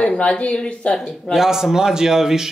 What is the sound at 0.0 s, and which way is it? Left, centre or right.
Speech, left.